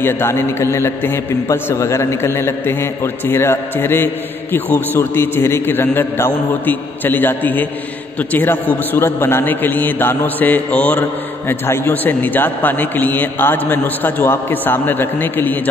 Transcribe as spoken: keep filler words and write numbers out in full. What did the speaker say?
या दाने निकलने लगते हैं, पिंपल्स वगैरह निकलने लगते हैं और चेहरा चेहरे की खूबसूरती, चेहरे की रंगत डाउन होती चली जाती है। तो चेहरा खूबसूरत बनाने के लिए, दानों से और झाइयों से निजात पाने के लिए आज मैं नुस्खा जो आपके सामने रखने के लिए।